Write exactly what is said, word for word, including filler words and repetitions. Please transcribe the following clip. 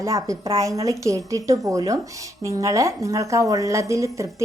അഭിപ്രായങ്ങൾ കേട്ടിട്ട് പോലും നിങ്ങൾ നിങ്ങൾക്ക് ആ ഉള്ളതിൽ തൃപ്തി.